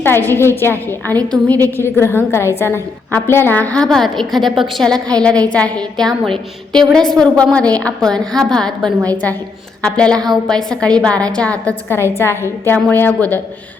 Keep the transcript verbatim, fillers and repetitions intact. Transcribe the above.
काळजी घ्यायची आहे आणि तुम्ही देखील ग्रहण करायचा नाही. आपल्याला हा भात एखाद्या पक्ष्याला खायला द्यायचा आहे, त्यामुळे तेवढ्या स्वरूपामध्ये आपण हा भात बनवायचा आहे. आपल्याला हा उपाय सकाळी बाराच्या आतच करायचा आहे, त्यामुळे अगोदर.